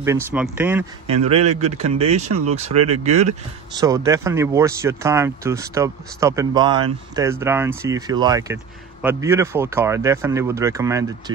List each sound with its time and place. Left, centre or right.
0.0 s speech: centre
1.0 s speech: centre